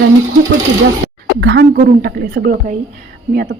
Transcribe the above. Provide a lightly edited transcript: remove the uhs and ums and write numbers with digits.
आणि खूपच जास्त घाण करून टाकले सगळं काही. मी आता.